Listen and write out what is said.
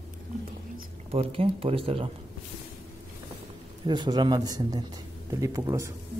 ¿Por qué? Por esta rama. Esa es su rama descendente del hipogloso.